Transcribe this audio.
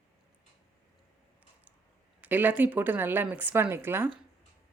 எல்லாத்தையும் போட்டு நல்லா மிக்ஸ் பண்ணிக்கலாம்.